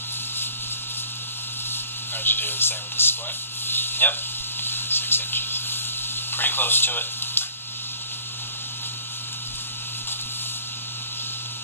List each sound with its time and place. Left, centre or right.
2.2 s speech: left
4.6 s a sound: left
6.3 s speech: left